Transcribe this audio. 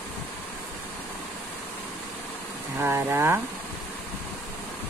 ધારા.